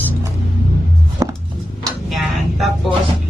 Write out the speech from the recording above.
Yan. Tapos,